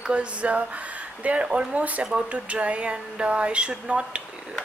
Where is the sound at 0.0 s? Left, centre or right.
Right.